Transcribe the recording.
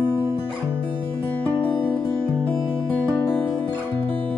(no speech)